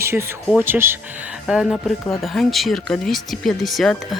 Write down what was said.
Щось хочеш, наприклад, ганчірка 250.